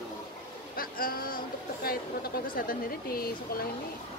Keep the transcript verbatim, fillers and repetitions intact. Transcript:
Pak, uh, untuk terkait protokol kesehatan sendiri di sekolah ini.